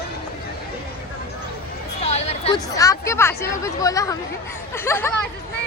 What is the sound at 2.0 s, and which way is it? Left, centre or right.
Speech, centre.